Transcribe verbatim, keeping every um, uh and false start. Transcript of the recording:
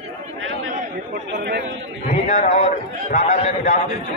Winner और runner का खिताब।